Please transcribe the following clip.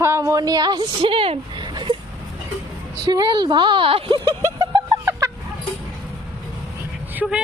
মনি আসছেন। সুহেল ভাই।